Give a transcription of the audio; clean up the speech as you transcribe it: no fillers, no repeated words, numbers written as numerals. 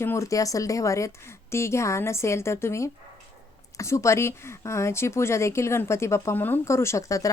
मूर्ती असेल देव्हाऱ्यात ती घ्या, नसेल तर तुम्ही सुपारी ची पूजा देखील गणपती बाप्पा म्हणून करू शकता. तर.